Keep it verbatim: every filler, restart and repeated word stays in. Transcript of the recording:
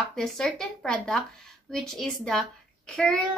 This certain product, which is the Curl.